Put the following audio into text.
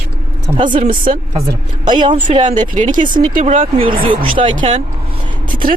Tamam. Hazır mısın? Hazırım. Ayağın frende. Freni kesinlikle bırakmıyoruz yokuştayken. Titre.